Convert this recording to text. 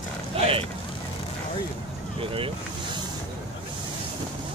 Hey. How are you? Good, how are you?